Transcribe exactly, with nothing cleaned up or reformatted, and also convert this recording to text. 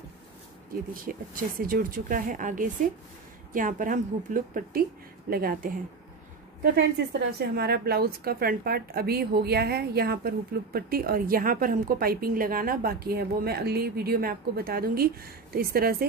ये देखिए अच्छे से जुड़ चुका है आगे से। यहाँ पर हम हुक लूप पट्टी लगाते हैं। तो फ्रेंड्स इस तरह से हमारा ब्लाउज़ का फ्रंट पार्ट अभी हो गया है। यहाँ पर हुक लूप पट्टी और यहाँ पर हमको पाइपिंग लगाना बाकी है, वो मैं अगली वीडियो में आपको बता दूंगी। तो इस तरह से।